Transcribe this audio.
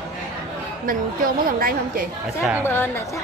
Mình chôn ở gần đây không chị? Ở xa. Bên là.